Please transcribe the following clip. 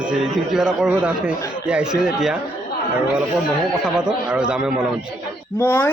এইটো কিবা এটা কৰিব তাৰমানে, ই আহিছে যেতিয়া আৰু অলপ বহোঁ, কথা পাতোঁ আৰু যামেই মলম। মই।